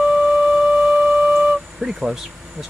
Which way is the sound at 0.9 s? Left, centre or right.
Centre.